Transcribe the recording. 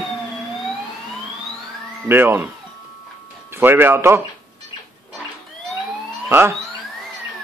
Leon. Feuerwehrauto? Ha?